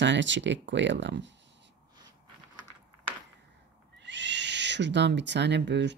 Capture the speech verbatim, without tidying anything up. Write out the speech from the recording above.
Tane çilek koyalım. Şuradan bir tane böğürt.